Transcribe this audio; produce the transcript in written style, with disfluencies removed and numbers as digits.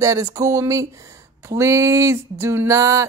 That is cool with me. Please do not.